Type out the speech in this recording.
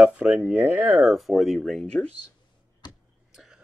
Lafreniere for the Rangers.